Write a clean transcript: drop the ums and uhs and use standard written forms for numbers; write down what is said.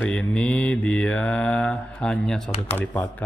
Ini dia hanya satu kali pakai.